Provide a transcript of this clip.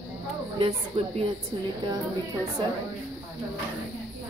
This would be the tunica mucosa.